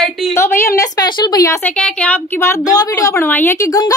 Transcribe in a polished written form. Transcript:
तो भाई हमने स्पेशल भैया से कह के आपकी बार दो वीडियो बनवाई है कि गंगा।